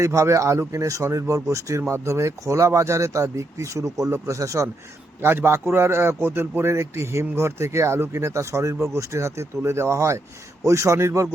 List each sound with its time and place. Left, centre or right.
0.0 s speech: right
5.2 s a man's voice: right